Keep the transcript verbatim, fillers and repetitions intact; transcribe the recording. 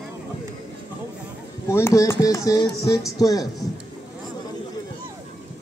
Point to A P S C six twelve.